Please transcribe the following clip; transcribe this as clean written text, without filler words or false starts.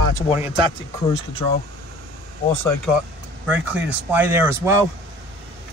Warning, adaptive cruise control. Also got very clear display there as well.